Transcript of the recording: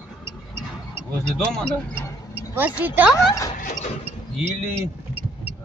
Возле дома, да? Возле дома? Или.